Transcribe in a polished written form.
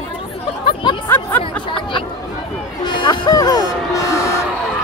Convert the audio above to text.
You should start charging.